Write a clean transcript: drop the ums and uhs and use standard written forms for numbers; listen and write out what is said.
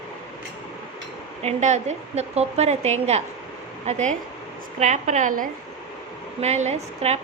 ரெண்டாவது இந்த கொப்பரை தேங்காய், அதை ஸ்க்ராப்பரால் மேலே ஸ்க்ராப்.